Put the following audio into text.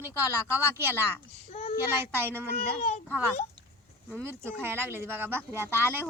निकाला कवा केला केलाय ताईनं, म्हणलं खावा. मग मिरचू खायला लागले ती बघा. भाकरी आता आले.